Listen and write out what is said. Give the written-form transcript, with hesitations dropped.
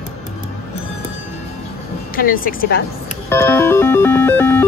160 bucks.